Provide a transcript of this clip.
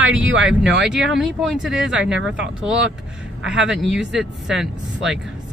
To you, I have no idea how many points it is. I never thought to look. I haven't used it since like